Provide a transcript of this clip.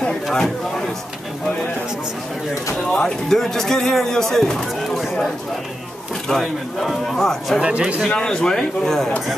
All right, peace. All right, dude, just get here and you'll see. Bye. Fuck. Is that Jason? Is he not on his way? Yeah.